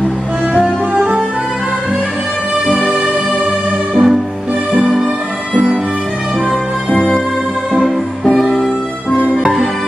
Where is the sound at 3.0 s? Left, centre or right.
Right.